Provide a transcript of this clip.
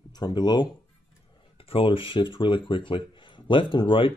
From below, the colors shift really quickly. Left and right.